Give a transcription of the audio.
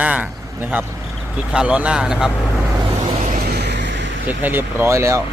น้านะครับ ชุดคานล้อหน้านะครับ เช็คให้เรียบร้อยแล้ว